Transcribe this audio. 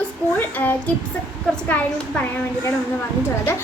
School tips കുറച്ച് കാര്യങ്ങളൊക്കെ പറയാൻ വേണ്ടിയിട്ടാണ് നമ്മൾ വന്നിട്ടുള്ളത്.